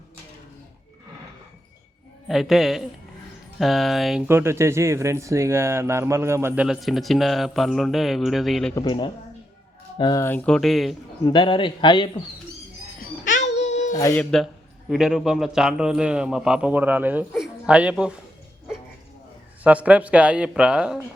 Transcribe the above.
అయితే ఇంకోటి వచ్చేసి ఫ్రెండ్స్, ఇక నార్మల్గా మధ్యలో చిన్న చిన్న పనులుండే వీడియో తీయలేకపోయినా. ఇంకోటి రే హాయ్ చెప్పు, హాయ్ చెప్దా. వీడియో రూపంలో చాలా రోజులు మా పాప కూడా రాలేదు. హాయ్ చెప్పు, సబ్స్క్రైబ్స్కి హాయ్ చెప్పురా.